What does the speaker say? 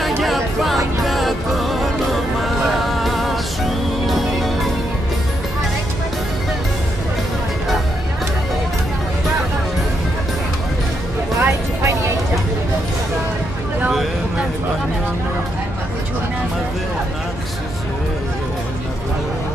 Για πάντα το όνομά σου. Vai, ce fain e aici! Δεν μετανιώνω, μα δεν άξιζε να βρω.